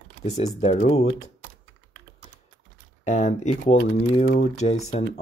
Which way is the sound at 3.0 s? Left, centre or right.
Left.